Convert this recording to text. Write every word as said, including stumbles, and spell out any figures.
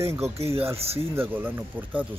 Ritengo che al sindaco l'hanno portato.